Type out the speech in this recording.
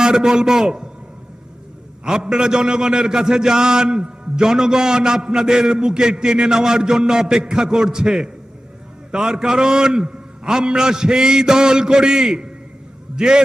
বলবো, আপনারা জনগণের কাছে যান, জনগণ আপনাদের বুকে টেনে নেওয়ার জন্য অপেক্ষা করছে। তার কারণ আমরা সেই দল করি যে।